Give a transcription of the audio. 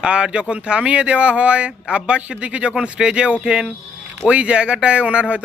আর যখন থামিয়ে দেওয়া হয়, আব্বাস সিদ্দিকী যখন স্টেজে ওঠেন, ওই জায়গাটায় ওনার হয়তো।